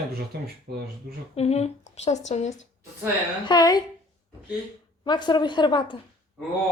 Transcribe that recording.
Dużo, to mi się podoba, że dużo. Mhm, przestrzeń jest. To co jemy? Hej! Ki? Max robi herbatę. O.